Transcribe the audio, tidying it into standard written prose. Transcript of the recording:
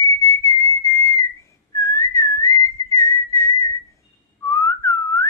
(no speech)